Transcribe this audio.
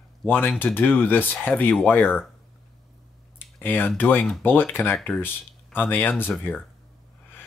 Wanting to do this heavy wire and doing bullet connectors on the ends of here.